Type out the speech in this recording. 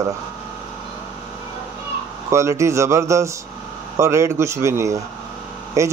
Quality ज़बरदस्त और rate कुछ भी नहीं है।